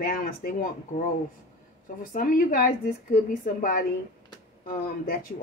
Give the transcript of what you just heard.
Balance. They want growth. So for some of you guys, this could be somebody that you